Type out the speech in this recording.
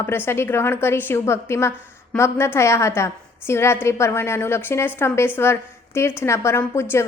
પ્રસાદી ગ્રહણ કરી શિવભક્તિમાં મગ્ન થયા હતા. શિવરાત્રી પર્વને અનુલક્ષીને સ્તંભેશ્વર તીર્થના પરમ પૂજ્ય.